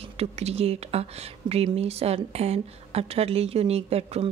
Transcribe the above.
To create a dreamy and utterly unique bedroom.